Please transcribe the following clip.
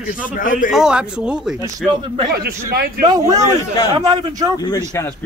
Oh, absolutely. You smell the bacon. Just reminds you. No, really. I'm not even joking. You really can.